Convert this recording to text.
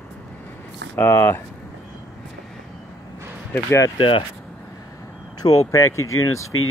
I've got two old package units